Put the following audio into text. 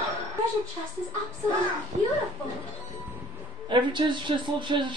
Treasure chest is absolutely beautiful. Every treasure chest, little treasure.